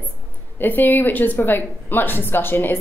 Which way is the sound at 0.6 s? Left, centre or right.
Left.